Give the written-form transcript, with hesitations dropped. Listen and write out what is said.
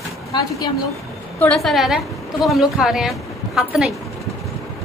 खा चुके हैं हम लोग, थोड़ा सा रह रहा है तो वो हम लोग खा रहे हैं, हाथ नहीं।